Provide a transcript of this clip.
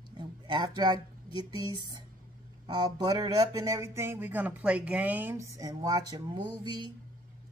And after I get these all buttered up and everything, we're going to play games and watch a movie.